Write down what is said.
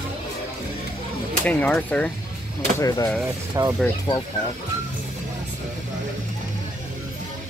The King Arthur. Those are the Excalibur 12 pack.